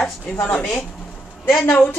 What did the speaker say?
In front of me. Then I will.